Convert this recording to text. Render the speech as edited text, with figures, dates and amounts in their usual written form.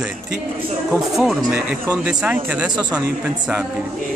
Oggetti con forme e con design che adesso sono impensabili.